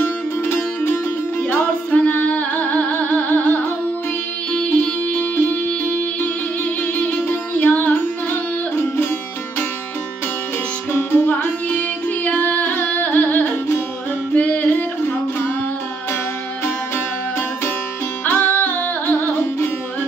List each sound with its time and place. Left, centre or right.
0.0 s music: left
10.9 s music: left
18.2 s music: left